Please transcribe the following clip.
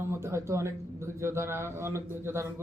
মতে হয়তো অনেক ধৈর্য ধারণ।